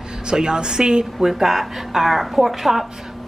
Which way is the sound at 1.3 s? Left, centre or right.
Centre.